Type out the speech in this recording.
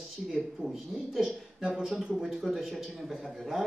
Właściwie później też na początku były tylko doświadczenia behawioralne.